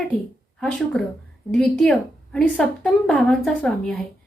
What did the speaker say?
हा शुक्र द्वितीय आणि सप्तम भावांचा स्वामी आहे.